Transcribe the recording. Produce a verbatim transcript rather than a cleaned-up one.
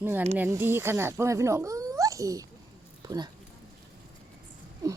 เนื้อแน่นดีขนาดพ่อแม่พี่น้องเอ้ย พูดนะ